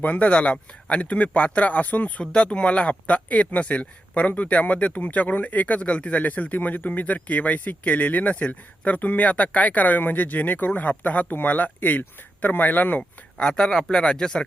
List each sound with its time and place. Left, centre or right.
0.0 s speech: left
2.2 s speech: centre
13.0 s speech: centre